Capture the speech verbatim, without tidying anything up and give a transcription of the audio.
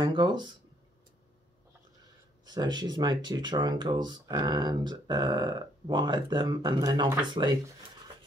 Triangles. So she's made two triangles and uh, wired them, and then obviously